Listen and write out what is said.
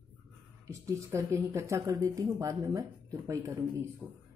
Stitch करके ही कच्चा कर देती हूँ, बाद में मैं तुरपाई करूँगी इसको।